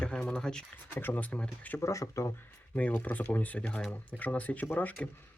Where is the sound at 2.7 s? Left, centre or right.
Left.